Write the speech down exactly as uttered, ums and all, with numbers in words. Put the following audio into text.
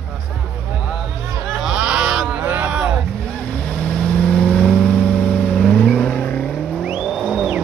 Ah, nada.